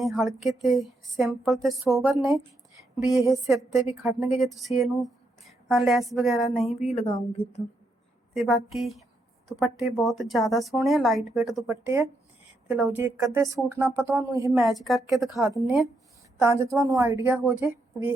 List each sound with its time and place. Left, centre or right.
0.0 s a woman's voice: centre
3.4 s a woman's voice: centre
4.3 s a woman's voice: centre
6.9 s speech: left
8.3 s a woman's voice: centre
14.6 s a woman's voice: centre